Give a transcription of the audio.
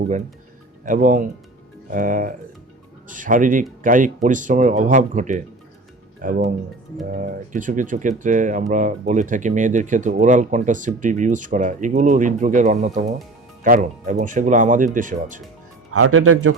ভোগেন এবং শারীরিক কায়িক পরিশ্রমের অভাব ঘটে এবং কিছু কিছু ক্ষেত্রে আমরা বলে থাকি মেয়েদের ক্ষেত্রে oral contraceptive use করা, এগুলো হৃদরোগের অন্যতম কারণ এবং সেগুলো আমাদের দেশেও আছে। হার্ট অ্যাটাক যখন